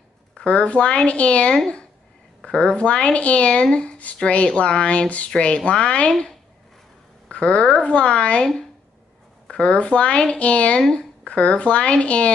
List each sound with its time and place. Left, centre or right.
0.5 s speech: left
7.2 s speech: left
9.5 s speech: left